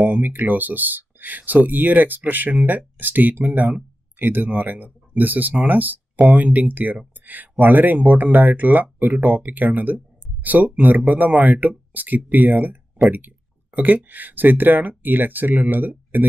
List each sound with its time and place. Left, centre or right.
0.1 s speech: right